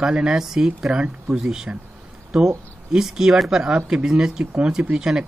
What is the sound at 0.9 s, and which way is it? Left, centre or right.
Speech, right.